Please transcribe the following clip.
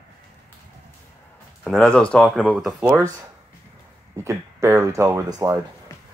And then as I was talking about with the floors, you could barely tell where the slide.